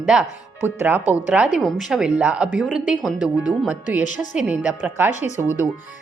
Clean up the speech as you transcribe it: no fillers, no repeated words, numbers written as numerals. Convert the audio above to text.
ಪುತ್ರ ಪೌತ್ರಾದಿ ವಂಶವೆಲ್ಲ ಅಭಿವೃದ್ಧಿ ಹೊಂದುವುದು ಮತ್ತು ಯಶಸ್ಸಿನಿಂದ ಪ್ರಕಾಶಿಸುವುದು.